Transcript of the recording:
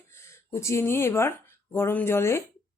কুচিয়ে নিয়ে এবার গরম জলে।